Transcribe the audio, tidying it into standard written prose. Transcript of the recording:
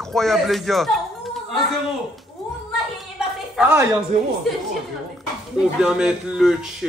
Incroyable, les gars. 1-0. Ah, il y a un 0. On vient mettre le.